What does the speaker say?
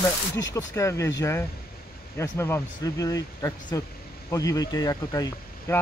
Jsme u Žižkovské věže, jak jsme vám slíbili, tak se podívejte, jak to tady.